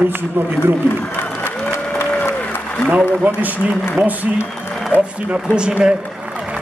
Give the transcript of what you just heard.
I mnogi drugi. Na ovogodišnjim Mosi opština Plužine.